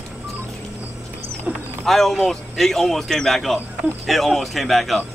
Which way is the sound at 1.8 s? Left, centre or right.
Centre.